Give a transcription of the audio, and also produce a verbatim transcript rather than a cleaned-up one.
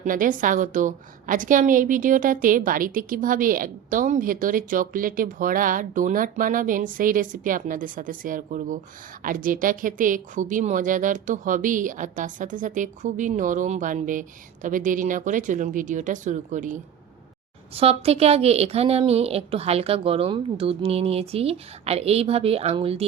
আপনাদের স্বাগত। আজকে আমি এই ভিডিওটাতে বাড়িতে কিভাবে একদম ভেতরে চকলেটে ভরা ডোনাট বানাবেন সেই রেসিপি আপনাদের সাথে শেয়ার করব। আর যেটা খেতে খুবই মজাদার তো হবেই, আর তার সাথে সাথে খুবই নরম বানবে। তবে দেরি না করে চলুন ভিডিওটা শুরু করি। সব থেকে আগে এখানে আমি একটু হালকা গরম দুধ নিয়ে নিয়েছি, আর এইভাবে আঙুল দিয়ে।